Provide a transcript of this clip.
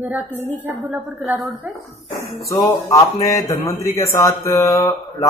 मेरा क्लिनिक है अब्दुल्लापुर किला रोड पे। आपने धन्वंतरी के साथ।